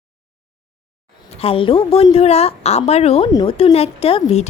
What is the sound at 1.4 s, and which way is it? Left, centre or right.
A woman's voice, left.